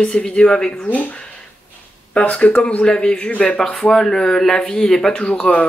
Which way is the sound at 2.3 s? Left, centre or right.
Left.